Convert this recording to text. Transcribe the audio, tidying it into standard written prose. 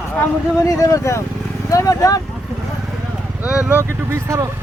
কামড় দেবো নি, দেবে দাও। এই লোক একটু বিস্তার।